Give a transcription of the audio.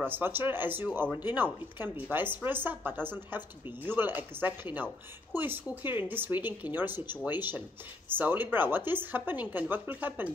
Crosswatcher, as you already know. It can be vice versa, but doesn't have to be. You will exactly know who is who here in this reading in your situation. So Libra, what is happening and what will happen?